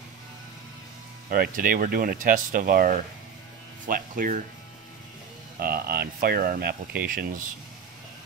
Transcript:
All right, today we're doing a test of our FlatClear on firearm applications.